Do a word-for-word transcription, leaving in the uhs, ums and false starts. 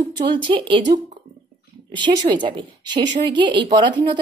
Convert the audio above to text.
চলছে, এ যুগ শেষ হয়ে যাবে, শেষ হয়ে গিয়ে এই পরাধীনতা।